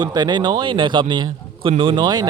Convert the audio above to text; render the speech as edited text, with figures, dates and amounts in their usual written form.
แต่น้อยๆ นะครับนี่ คุณหนูน้อย